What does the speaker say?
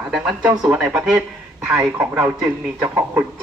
ดังนั้นเจ้าสัวในประเทศไทยของเราจึงมีเฉพาะคน